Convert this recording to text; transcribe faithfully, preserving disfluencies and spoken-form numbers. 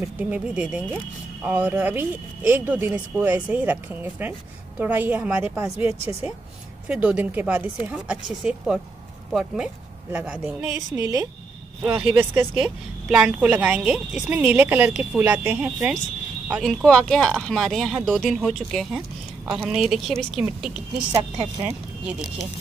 मिट्टी में भी दे देंगे और अभी एक दो दिन इसको ऐसे ही रखेंगे फ्रेंड्स, थोड़ा ये हमारे पास भी अच्छे से, फिर दो दिन के बाद इसे हम अच्छे से एक पॉट पॉट में लगा देंगे। इस नीले हिबिस्कस के प्लांट को लगाएंगे। इसमें नीले कलर के फूल आते हैं फ्रेंड्स, और इनको आके हमारे यहाँ दो दिन हो चुके हैं। और हमने ये देखिए अब इसकी मिट्टी कितनी सख्त है फ्रेंड, ये देखिए।